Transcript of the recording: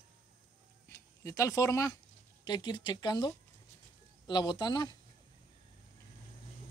De tal forma que hay que ir checando la botana.